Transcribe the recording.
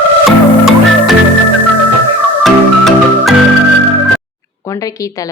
ஒன்றைக்கு தலை.